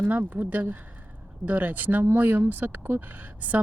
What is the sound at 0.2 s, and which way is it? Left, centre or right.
Speech, right.